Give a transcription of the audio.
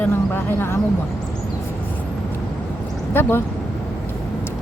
Ng bahay ng amo mo. Tapos,